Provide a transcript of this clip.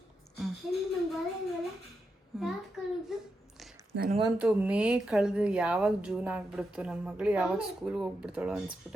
ನನಗಂತೂ ಮೇ ಕಳೆದು ಯಾವಾಗ ಜೂನ್ ಆಗಿಬಿಡುತ್ತೋ, ನನ್ನ ಮಗಳು ಯಾವಾಗ ಸ್ಕೂಲ್ಗೆ ಹೋಗ್ಬಿಡ್ತಾಳೋ ಅನ್ಸ್ಬಿಟ್ಟು.